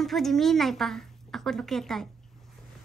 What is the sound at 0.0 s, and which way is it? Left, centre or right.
A woman's voice, centre.